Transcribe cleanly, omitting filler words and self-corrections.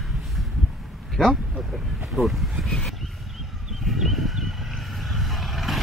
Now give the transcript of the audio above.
Ja? Okay. Gut.